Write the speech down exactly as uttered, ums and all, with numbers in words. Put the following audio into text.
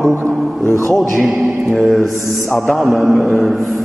Bóg chodzi z Adamem.